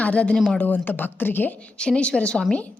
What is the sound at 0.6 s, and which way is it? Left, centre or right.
A woman's voice, left.